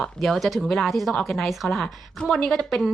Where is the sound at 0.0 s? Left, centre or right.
Centre.